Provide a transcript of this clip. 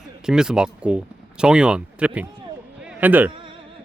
김민수 맞고 정의원 트래핑 핸들.